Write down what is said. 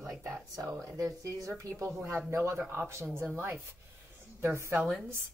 Like that. So these are people who have no other options in life. They're felons.